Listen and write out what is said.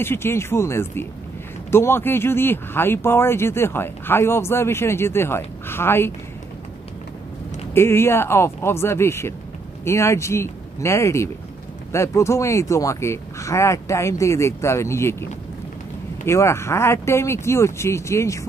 চেঞ্জফুলনেস দিয়ে। তোমাকে যদি হাই পাওয়ারে যেতে হয়, হাই অবজারভেশনে যেতে হয়, high area of observation, energy ন্যারেটিভে, তাই প্রথমেই তোমাকে হায়ার টাইম থেকে দেখতে হবে নিজেকে। এবার হায়ার টাইমে কি হচ্ছে, এই চেঞ্জফুল।